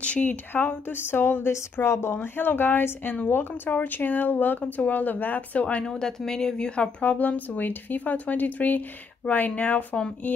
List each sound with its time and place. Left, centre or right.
0.0 s speech: left
0.6 s a woman's voice: left
2.3 s a woman's voice: left
5.9 s speech: centre
7.0 s speech: left